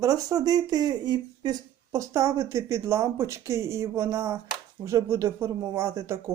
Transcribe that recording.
Розсадити і поставити під лампочки, і вона вже буде формувати таку.